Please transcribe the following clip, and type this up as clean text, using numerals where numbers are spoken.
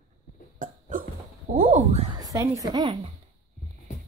Ooh, fancy fan.